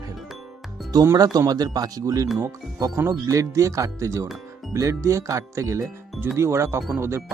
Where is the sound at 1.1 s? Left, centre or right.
Right.